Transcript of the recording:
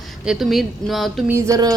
ते तुम्ही जर.